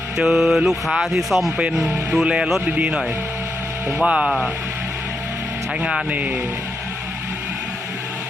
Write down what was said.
เจอลูกค้าที่ซ่อมเป็นดูแลรถดีๆหน่อย ผมว่า ใช้งานนี่